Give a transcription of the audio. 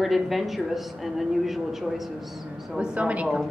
Adventurous and unusual choices. So With so many bravo.